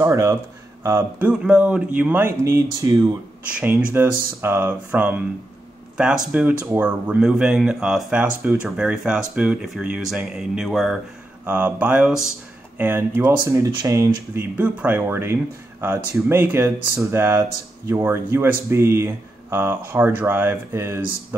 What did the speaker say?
Startup. Boot mode, you might need to change this from fastboot or removing fastboot or very fastboot if you're using a newer BIOS. And you also need to change the boot priority to make it so that your USB hard drive is the